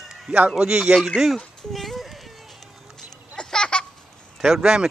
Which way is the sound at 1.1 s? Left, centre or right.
Centre.